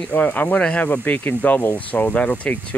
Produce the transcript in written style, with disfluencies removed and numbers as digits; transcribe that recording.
I'm going to have a bacon double, so that'll take two.